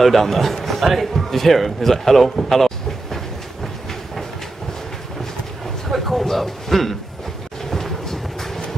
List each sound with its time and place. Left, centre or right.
0.0 s a man's voice: centre
5.9 s a sound: centre
7.7 s vehicle: centre